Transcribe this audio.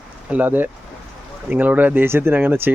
അല്ലാതെ നിങ്ങളുടെ ദേഷ്യത്തിന് അങ്ങനെ.